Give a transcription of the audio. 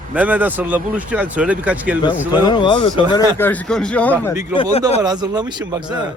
Mehmet Asır'la buluştuk. Hadi söyle birkaç kelime. Ben utanırım abi. Kameraya karşı konuşamam Bak, ben. mikrofon da var, hazırlamışım baksana.